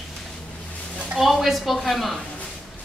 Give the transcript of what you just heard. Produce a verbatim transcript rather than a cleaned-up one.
And always spoke her mind.